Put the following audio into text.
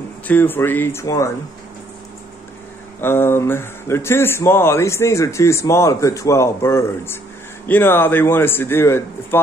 Two for each one. They're too small. These things are too small to put 12 birds. You know how they want us to do it.